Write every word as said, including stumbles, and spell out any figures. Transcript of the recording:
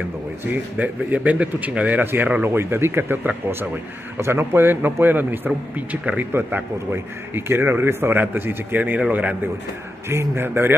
Güey, ¿sí? De, de, vende tu chingadera, ciérralo, güey, dedícate a otra cosa, güey. O sea, no pueden, no pueden administrar un pinche carrito de tacos, güey, y quieren abrir restaurantes y se quieren ir a lo grande, güey. Chinga, debería.